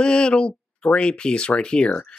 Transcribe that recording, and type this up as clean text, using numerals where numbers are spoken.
Little gray piece right here.